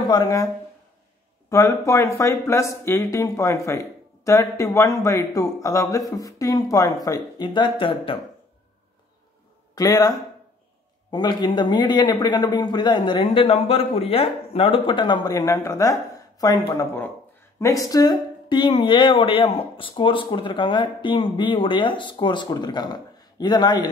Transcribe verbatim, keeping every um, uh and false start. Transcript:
பாருங்க, twelve point five plus eighteen point five, thirty one by two, அதாவது fifteen point five. இதுதான் third term. கிளியரா உங்களுக்கு இந்த மீடியன் எப்படி கண்டுபிடிக்கணும் புரியுதா? இந்த ரெண்டு நம்பருக்குரிய நடுப்பட்ட நம்பர் என்னன்றதை ஃபைண்ட் பண்ண போகிறோம். Next team A உடைய ஸ்கோர்ஸ் கொடுத்துருக்காங்க, டீம் பி உடைய ஸ்கோர்ஸ் கொடுத்துருக்காங்க. இதை நான்.